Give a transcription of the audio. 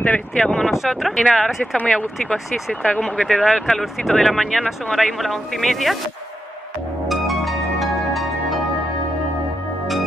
Vestida como nosotros. Y nada, ahora sí está muy agustico así, se está como que te da el calorcito de la mañana, son ahora mismo las 11:30.